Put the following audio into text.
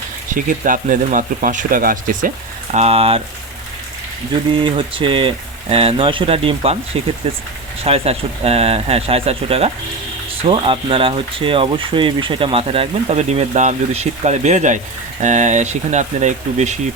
সেক্ষেত্রে আপনাদের মাত্র 500 টাকা আসতেছে। আর যদি হচ্ছে 900টা ডিম পান সেক্ষেত্রে 450, হ্যাঁ 450 টাকা। সো আপনারা হচ্ছে অবশ্যই এই বিষয়টা মাথায় রাখবেন। তবে ডিমের দাম যদি শীতকালে বেড়ে যায় সেখানে আপনারা একটু বেশি।